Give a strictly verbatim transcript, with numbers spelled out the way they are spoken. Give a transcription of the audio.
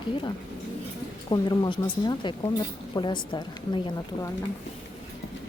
Шкіра. Комір можна зняти, комір поліестер, не є натуральним.